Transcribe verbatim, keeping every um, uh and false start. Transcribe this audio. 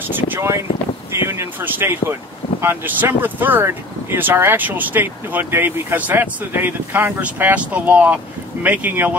To join the Union for Statehood. On December third is our actual statehood day, because that's the day that Congress passed the law making Illinois.